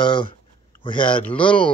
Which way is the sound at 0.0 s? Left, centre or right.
Centre.